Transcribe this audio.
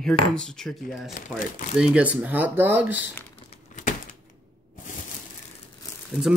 Here comes the tricky ass part. Then you get some hot dogs and some